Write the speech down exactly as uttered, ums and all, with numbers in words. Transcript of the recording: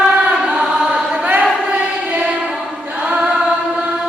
Над Вифлеємом.